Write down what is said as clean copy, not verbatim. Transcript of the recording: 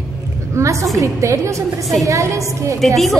Más son criterios empresariales que Te digo.